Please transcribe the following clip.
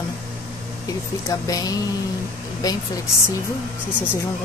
Ele fica bem, bem flexível. Não sei se vocês vão